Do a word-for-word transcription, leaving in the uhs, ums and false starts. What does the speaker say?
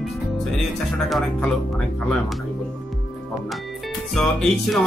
So এই চারশো টাকা অনেক ভালো, অনেক ভালো অ্যামাউন্ট আমি বলবো, কম না। সো এই ছিল।